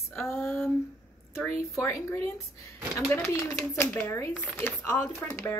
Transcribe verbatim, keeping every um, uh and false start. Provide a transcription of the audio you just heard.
Um, three, four ingredients. I'm gonna be using some berries. It's all different berries.